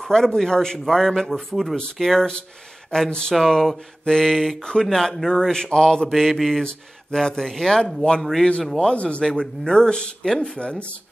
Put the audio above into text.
Incredibly harsh environment where food was scarce, and so they could not nourish all the babies that they had. One reason was is they would nurse infants.